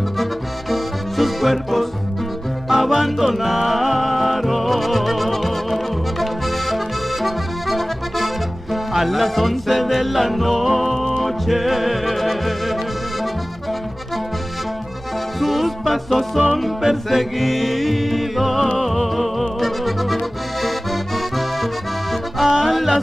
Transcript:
Sus cuerpos abandonaron. A las 11 de la noche, sus pasos son perseguidos. A las